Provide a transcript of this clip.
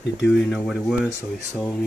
The dude didn't know what it was, so he sold me.